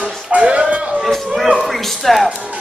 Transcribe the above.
This real freestyle.